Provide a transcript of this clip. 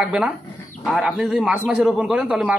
লাগবে না। আর আপনি যদি মার্চ মাসে রোপণ করেন তাহলে মার্চ।